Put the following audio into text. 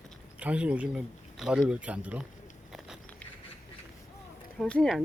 당신 요즘에 말을 왜 이렇게 안 들어? 당신이 안.